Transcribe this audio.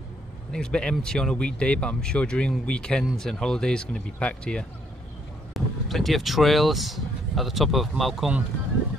I think it's a bit empty on a weekday, but I'm sure during weekends and holidays it's going to be packed here. Plenty of trails at the top of Maokong.